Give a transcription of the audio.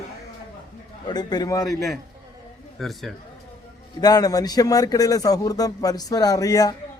അവിടെ പെരുമാറിയില്ലേ? തീർച്ചയായും. ഇതാണ് മനുഷ്യന്മാർക്കിടയിലെ സൗഹൃദം, പരസ്പരം അറിയുക.